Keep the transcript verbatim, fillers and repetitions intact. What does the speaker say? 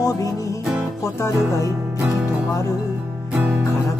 帯にホタルが一匹止まる。